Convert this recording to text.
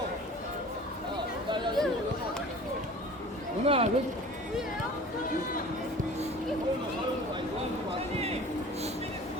누나, 왜?